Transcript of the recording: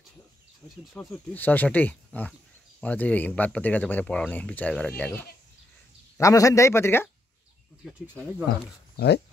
67। मलाई चाहिँ यो हिमपात पत्रिका चाहिँ मैले पढाउने विचार गरेर ल्याएको। राम्रो छ नि त है पत्रिका? ठिक छ, एकदम है।